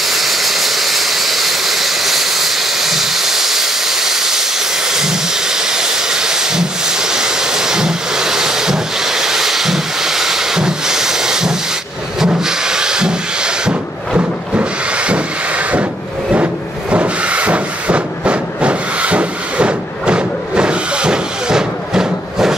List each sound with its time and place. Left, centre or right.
0.0 s vehicle: centre
12.4 s a sound: centre
16.9 s train: right